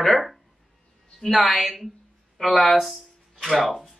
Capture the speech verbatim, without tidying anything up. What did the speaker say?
Order, nine plus twelve.